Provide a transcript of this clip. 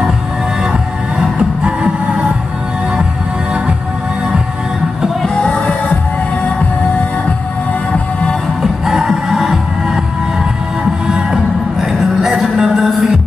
Like the legend of the Phoenix.